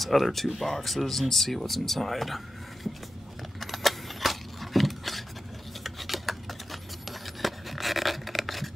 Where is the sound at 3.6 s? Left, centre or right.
Centre.